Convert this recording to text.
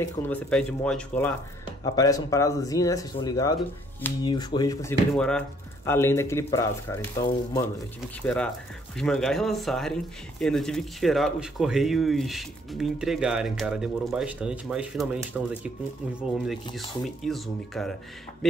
Que quando você pede módico lá, aparece um prazozinho, né? Vocês estão ligados? E os correios conseguiram demorar além daquele prazo, cara. Então, mano, eu tive que esperar os mangás lançarem e ainda tive que esperar os correios me entregarem, cara. Demorou bastante, mas finalmente estamos aqui com uns volumes aqui de Sumi e Izumi, cara.